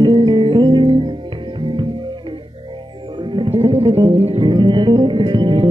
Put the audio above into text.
(no speech)